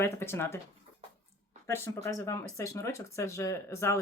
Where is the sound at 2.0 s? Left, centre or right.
Centre.